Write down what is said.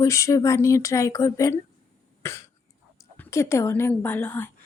অবশ্যই বানিয়ে ট্রাই করবেন, খেতে অনেক ভালো হয়।